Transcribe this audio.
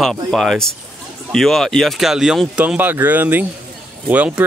Rapaz. E ó, e acho que ali é um tamba grande, hein? Ou é um